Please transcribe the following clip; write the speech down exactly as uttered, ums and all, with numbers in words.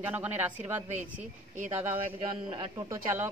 জনগণের আশীর্বাদ পেয়েছি। এই দাদাও একজন টোটো চালক।